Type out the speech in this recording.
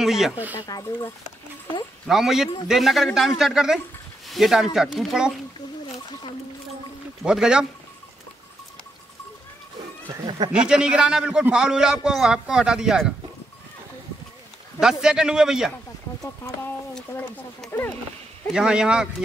भैया राम भैया देर ना करके टाइम स्टार्ट कर दे। ये टाइम स्टार्ट, टूट पड़ो, बहुत गजब। नीचे नहीं गिराना बिल्कुल, फाउल हो जाए आपको हटा दिया जाएगा। 10 सेकंड हुए भैया। यहाँ।